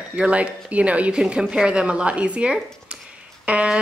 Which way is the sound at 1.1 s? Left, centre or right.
Centre.